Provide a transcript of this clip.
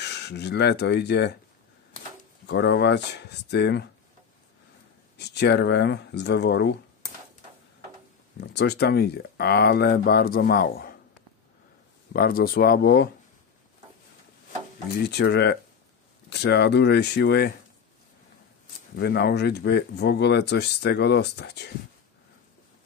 Źle to idzie korować z tym ścierwem z Vevoru. No coś tam idzie, ale bardzo mało. Bardzo słabo. Widzicie, że trzeba dużej siły wynałożyć, by w ogóle coś z tego dostać.